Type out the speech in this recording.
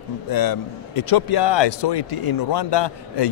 Ethiopia, I saw it in Rwanda.